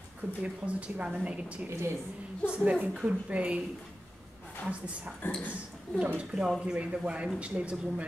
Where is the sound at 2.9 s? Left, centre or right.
Centre.